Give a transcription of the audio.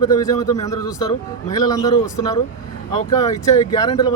పెద్ద విజయం అయితే మీ అందరూ చూస్తారు. మహిళలందరూ వస్తున్నారు. ఆ ఒక్క ఇచ్చే గ్యారెంటీల.